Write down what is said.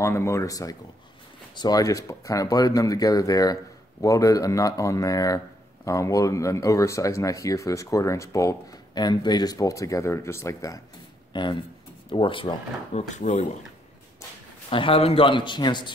On the motorcycle. So I just kind of butted them together there, welded a nut on there, welded an oversized nut here for this 1/4 inch bolt, and they just bolt together just like that. And it works well. It works really well. I haven't gotten a chance